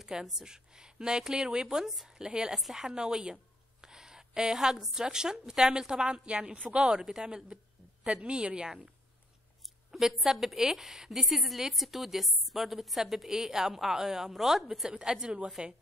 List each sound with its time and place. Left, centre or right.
0.0 s a woman's voice: centre
2.5 s a woman's voice: centre; by 8.6 s right
9.8 s a sound: centre
10.2 s a woman's voice: centre
14.9 s a woman's voice: centre